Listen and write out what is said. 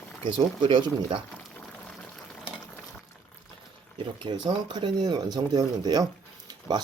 계속 끓여줍니다. 이렇게 해서 카레는 완성되었는데요.